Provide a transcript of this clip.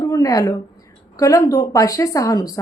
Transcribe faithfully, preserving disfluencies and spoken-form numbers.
न्यायालय कलम दो पाचशे सहानुसार.